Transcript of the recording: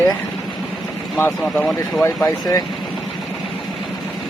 মাছ মোটামুটি সবাই পাইছে।